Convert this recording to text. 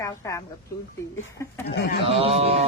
93 กับ 04 อ๋อ